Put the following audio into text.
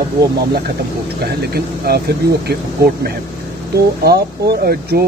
अब वो मामला ख़त्म हो चुका है, लेकिन फिर भी वो कोर्ट में है। तो आप और जो